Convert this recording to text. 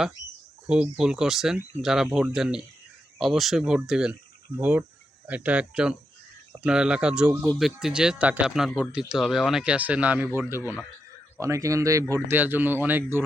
খুব ভুল করছেন যারা ভোট দেননি। অবশ্যই ভোট দেবেন। ভোট এটা একজন আপনার এলাকার যোগ্য ব্যক্তি যে, তাকে আপনার ভোট দিতে হবে। অনেকে আছে না আমি ভোট দেবো না, অনেকে কিন্তু এই ভোট দেওয়ার জন্য অনেক দূর।